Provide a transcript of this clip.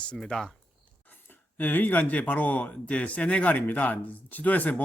습니다. 네, 여기가 이제 바로 이제 세네갈입니다. 지도에서.